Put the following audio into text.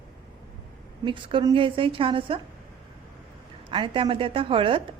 Mix करून घ्यायचं आहे छान असं. आणि त्यामध्ये आता हळद.